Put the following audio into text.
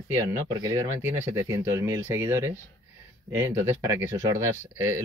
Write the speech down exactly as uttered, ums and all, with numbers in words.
¿No? Porque Lieberman tiene setecientos mil seguidores, ¿eh? Entonces para que sus hordas eh,